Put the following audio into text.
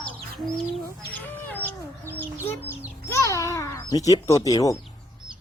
มีกิ๊บตัวตีลูก